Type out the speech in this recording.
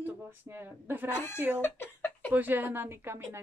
To vlastně nevrátil. Požehnaný kamínek.